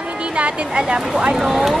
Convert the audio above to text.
Hindi natin alam kung ano.